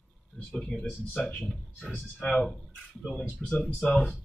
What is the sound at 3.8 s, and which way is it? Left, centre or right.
Speech, left.